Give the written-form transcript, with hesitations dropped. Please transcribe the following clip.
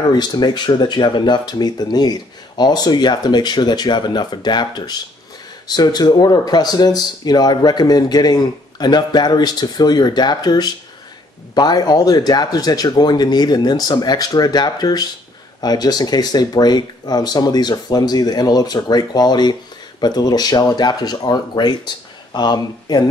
Batteries to make sure that you have enough to meet the need. Also, you have to make sure that you have enough adapters. So to the order of precedence, you know, I'd recommend getting enough batteries to fill your adapters. Buy all the adapters that you're going to need and then some extra adapters, just in case they break. Some of these are flimsy. The Eneloops are great quality, but the little shell adapters aren't great. And